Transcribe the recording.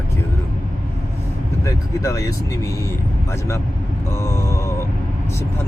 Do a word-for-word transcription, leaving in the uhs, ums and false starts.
게으름. 근데 거기다가 예수님이 마지막 어, 심판.